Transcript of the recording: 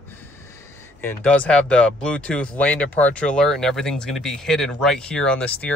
And does have the Bluetooth lane departure alert, and everything's going to be hidden right here on the steering.